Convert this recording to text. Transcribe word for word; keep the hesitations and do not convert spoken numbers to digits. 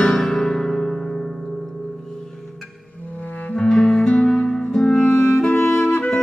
(no speech)